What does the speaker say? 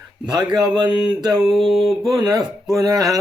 ಭಗವಂತೌ ಪುನಃ ಪುನಃ.